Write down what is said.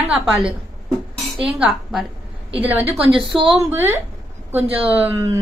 தேங்காய் பால். இதில் வந்து கொஞ்சம் சோம்பு, கொஞ்சம்.